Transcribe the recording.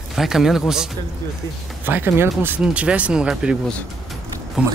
Vai caminhando como se não tivesse num lugar perigoso. Vamos.